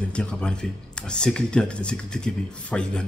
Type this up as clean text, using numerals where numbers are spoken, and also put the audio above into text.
Ken xa bane fe, a sécurité, a tete sécurité ke be fayi gan.